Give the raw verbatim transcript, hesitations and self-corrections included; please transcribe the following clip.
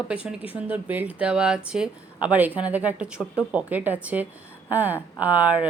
পেছনে কি সুন্দর বেল্ট দেওয়া আছে, আবার এখানে দেখো একটা ছোট্ট পকেট আছে। হ্যাঁ, আর।